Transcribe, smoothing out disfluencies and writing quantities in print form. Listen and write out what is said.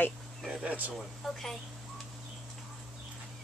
Yeah, that's the one. Okay.